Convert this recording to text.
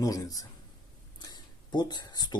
Ножницы под стол.